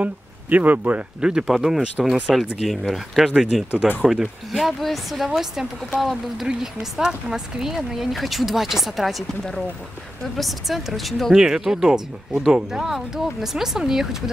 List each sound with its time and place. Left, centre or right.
0.0 s speech: right
1.2 s speech: centre
1.8 s speech: centre
2.6 s speech: centre
10.3 s speech: centre
11.3 s speech: centre